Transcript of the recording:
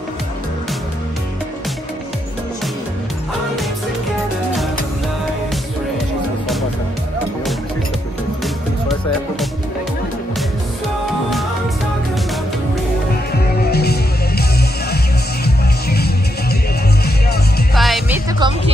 Pai, imita como que